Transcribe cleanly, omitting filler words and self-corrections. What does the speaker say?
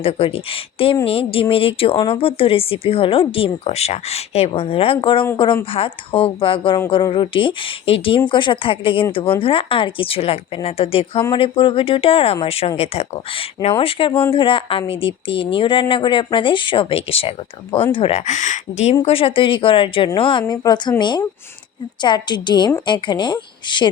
করি, তেমনি ডিমের একটি অনবদ্য রেসিপি হলো ডিম কষা। হ্যাঁ বন্ধুরা, গরম গরম ভাত হোক বা গরম গরম রুটি, এই ডিম কষা থাকলে কিন্তু বন্ধুরা আর কিছু লাগবে না। তো দেখো আমার এই পুরো ভিডিওটা আর আমার সঙ্গে থাকো। নমস্কার বন্ধুরা, আমি দীপ্তি, নিউ রান্নাঘরে আপনাদের সবাইকে স্বাগত। বন্ধুরা, ডিম কষা তৈরি করার জন্য আমি প্রথমে 4টি ডিম এখানে।